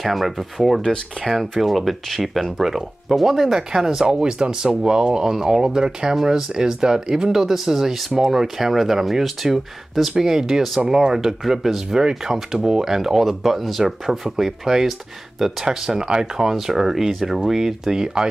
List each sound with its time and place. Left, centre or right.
0.0 s speech: centre
3.5 s speech: centre